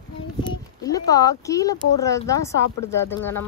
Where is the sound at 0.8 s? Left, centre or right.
Centre.